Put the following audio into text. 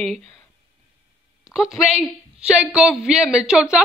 Cosplay czego wiemy, ciąca.